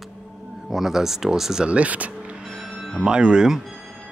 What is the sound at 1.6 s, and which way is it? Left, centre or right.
Speech, right.